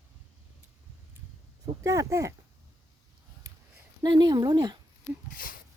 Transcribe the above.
สุกจ้าแต๊ นั่นนี่หำแล้วเนี่ย